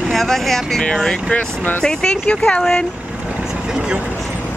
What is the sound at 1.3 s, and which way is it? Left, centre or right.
Speech, left.